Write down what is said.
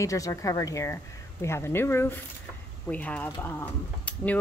Majors are covered here. We have a new roof. We have new